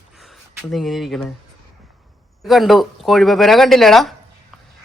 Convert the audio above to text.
അതിങ്ങനെ ഇരിക്കണേ? കണ്ടു കോഴിപ്പേനെ കണ്ടില്ലേടാ?